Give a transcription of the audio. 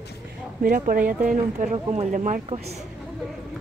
Mira, por allá traen un perro como el de Marcos.